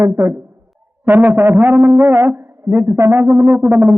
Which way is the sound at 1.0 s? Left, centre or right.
Right.